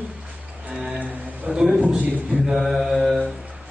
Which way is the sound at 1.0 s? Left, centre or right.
Right.